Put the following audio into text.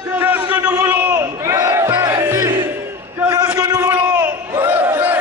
Qu'est-ce que nous voulons? Qu'est-ce que nous voulons?